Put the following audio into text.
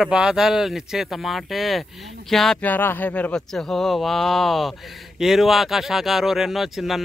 बादल नीचे टमाटे, क्या प्यारा है मेरे बच्चे हो, वाह। एरुवा का शाकारो रेनो चिन्ना।